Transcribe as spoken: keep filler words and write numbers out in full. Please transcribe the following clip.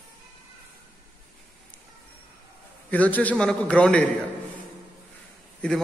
ఇది వచ్చేసి మనకు గ్రౌండ్ ఏరియా. ఇది.